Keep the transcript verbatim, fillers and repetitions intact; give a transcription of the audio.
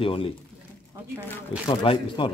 Only. I'll try. It's not right. It's not.